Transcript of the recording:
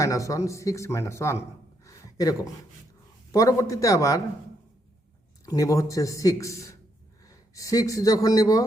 -1, 6 -1 এরকম। পরবর্তীতে আবার নেব হচ্ছে 6। 6 যখন নিব।